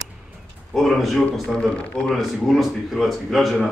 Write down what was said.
Obrane životnog standarda, obrane sigurnosti hrvatskih građana.